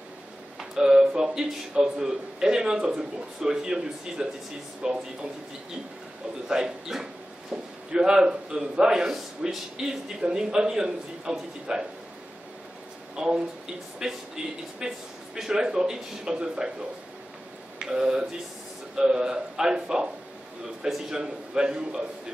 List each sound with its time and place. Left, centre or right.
0.6 s a man's voice: centre
6.4 s a man's voice: centre
13.1 s a man's voice: centre
17.7 s a man's voice: centre